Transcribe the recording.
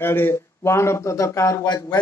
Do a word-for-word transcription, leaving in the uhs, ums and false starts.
One of the, the car was well.